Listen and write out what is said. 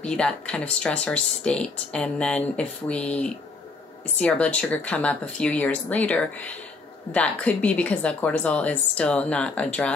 Be that kind of stressor state. And then if we see our blood sugar come up a few years later, that could be because that cortisol is still not addressed.